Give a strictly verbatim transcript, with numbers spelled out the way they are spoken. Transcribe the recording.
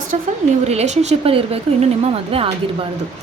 First of all, ನೀವು ರಿಲೇಷನ್ಶಿಪ್ಪಲ್ಲಿ ಇರಬೇಕು, ಇನ್ನು ನಿಮ್ಮ ಮದುವೆ ಆಗಿರಬಾರ್ದು.